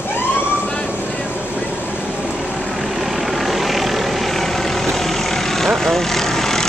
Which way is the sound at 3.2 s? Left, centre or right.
Centre.